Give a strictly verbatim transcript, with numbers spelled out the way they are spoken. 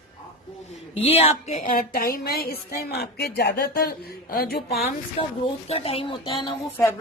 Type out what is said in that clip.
ये आपके टाइम है। इस टाइम आपके ज्यादातर जो पाम्स का ग्रोथ का टाइम होता है ना, वो फेब्रुअरी।